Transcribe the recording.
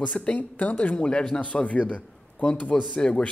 Você tem tantas mulheres na sua vida quanto você gostaria?